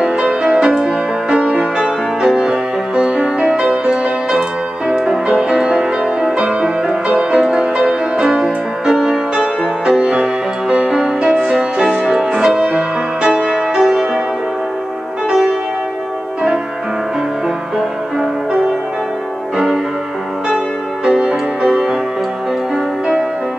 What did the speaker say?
(no speech)